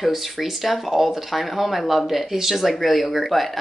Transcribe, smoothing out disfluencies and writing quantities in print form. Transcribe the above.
Lactose-free stuff all the time at home. I loved it. It tastes just like real yogurt, but